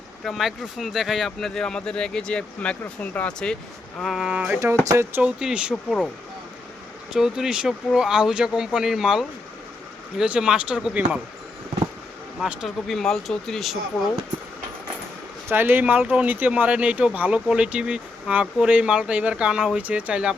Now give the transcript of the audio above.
একটা মাইক্রোফোন দেখাই আপনাদের। আমাদের আগে যে মাইক্রোফোনটা আছে, এটা হচ্ছে 3400 প্রো, 3400 প্রো আহুজা কোম্পানির মাল। এটা হচ্ছে মাস্টার কপি মাল, মাস্টার কপি মাল 3400 প্রো। চাইলে এই মালটাও নিতে পারেন, এইটাও ভালো কোয়ালিটি করে এই মালটা এবার আনা হয়েছে। চাইলে।